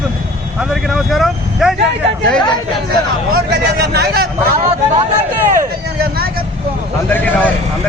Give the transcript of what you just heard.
అందరికీ నమస్కారం. జై జనసేన. అందరికీ.